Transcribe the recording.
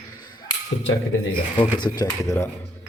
Switch ಹಾಕಿದ್ದೇನೆ ಈಗ. Okay, switch ಹಾಕಿದ್ದೀರಾ.